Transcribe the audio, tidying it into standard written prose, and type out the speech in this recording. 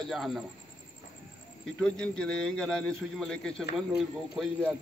Jahannama. I to jine-jine, nga no a ne suuji malaykey se, man no iri go ga koy? I ne